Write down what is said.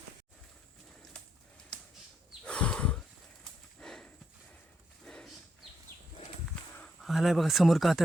आलाय बघा समोर कातळ.